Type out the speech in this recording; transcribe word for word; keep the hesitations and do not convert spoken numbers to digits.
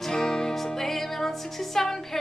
Two weeks of living on sixty-seven.